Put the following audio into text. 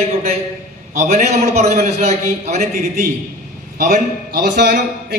ആയിക്കോട്ടെ, അവനെ നമ്മൾ പറഞ്ഞ് മനസ്സിലാക്കി അവനെ തിരുത്തി അവൻ അവസാനം.